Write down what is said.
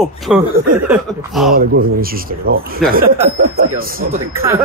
今までゴルフの練習してたけど。音でカン。